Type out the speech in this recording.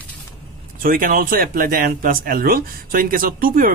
So we can also apply the n plus L rule. So in case of 2p.